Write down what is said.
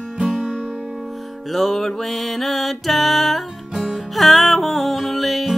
Lord, when I die, I want to live.